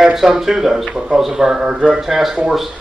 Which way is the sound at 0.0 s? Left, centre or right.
Centre.